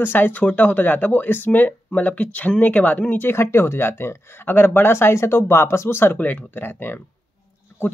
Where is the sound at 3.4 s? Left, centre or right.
Left.